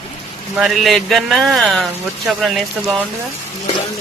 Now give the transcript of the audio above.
మరి లెగ్గన్నా ఒట్టి చేపలు వేస్తే బాగుంటుందా?